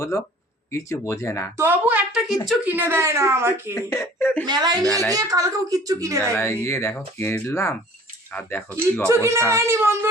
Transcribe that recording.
হলো, কিছু বোঝে না। তবু একটা কিচ্ছু কিনে দেয় না আমাকে। মেলায় নিয়ে গিয়ে কালকেও কিচ্ছু কিনে দেয়নি। মেলায় গিয়ে দেখো কিনে দিলাম, আর দেখো কি কিচ্ছু কিনে অবস্থা। দেয়নি বন্ধু।